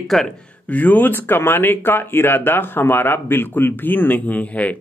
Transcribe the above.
कर व्यूज कमाने का इरादा हमारा बिल्कुल भी नहीं है।